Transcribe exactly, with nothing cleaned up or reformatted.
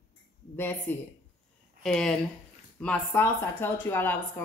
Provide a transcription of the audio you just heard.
That's it. And my sauce, I told you all I was gonna